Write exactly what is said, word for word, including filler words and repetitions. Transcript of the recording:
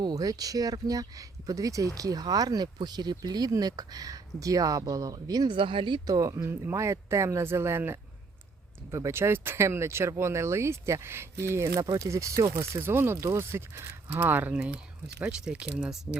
Червня. І подивіться, який гарний пухиріплідник Діаболо. Він взагалі-то має темне-зелене, вибачаюсь, темне червоне листя і на протязі всього сезону досить гарний. Ось бачите, яке в нас в нього.